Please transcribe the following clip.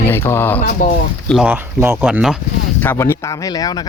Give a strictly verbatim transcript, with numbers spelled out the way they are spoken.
ยังไงก็ มาบอก รอรอก่อนเนาะครับวันนี้ตามให้แล้วนะครับ